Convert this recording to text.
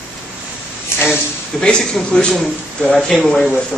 And the basic conclusion that I came away with from